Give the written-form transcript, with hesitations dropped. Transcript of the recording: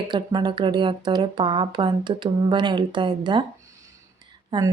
Cut ಮಾಡೋಕೆ ready ಆಗ್ತವ್ರೆ. ಪಾಪ ಅಂತೂ ತುಂಬಾ ಅಳ್ತಾ ಇದ್ದ.